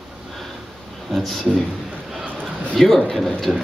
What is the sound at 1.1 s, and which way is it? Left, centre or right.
Speech, centre.